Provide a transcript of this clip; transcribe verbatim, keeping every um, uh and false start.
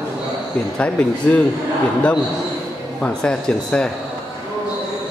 Biển Thái Bình Dương, Biển Đông, Hoàng Sa, Trường Sa.